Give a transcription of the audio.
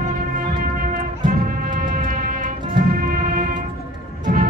(no speech)